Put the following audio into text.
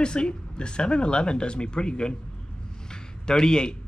Honestly, the 7-Eleven does me pretty good. 38.